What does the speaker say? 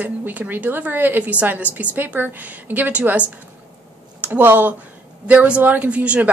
And we can redeliver it if you sign this piece of paper and give it to us. Well, there was a lot of confusion